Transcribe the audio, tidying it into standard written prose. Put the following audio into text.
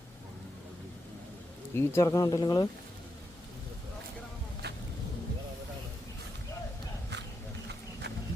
ഈ ചെറുക്കനുണ്ടല്ലോ നിങ്ങൾ.